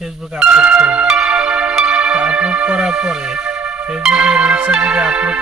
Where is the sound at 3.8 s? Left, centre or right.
Right.